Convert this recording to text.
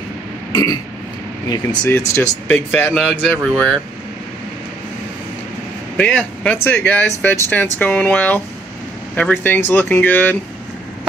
And you can see it's just big fat nugs everywhere. But yeah, that's it, guys. Veg tent's going well. Everything's looking good.